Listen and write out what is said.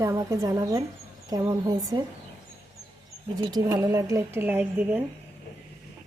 আমাকে জানাবেন কেমন হয়েছে। ভিডিওটি ভালো লাগলে একটি লাইক দিবেন।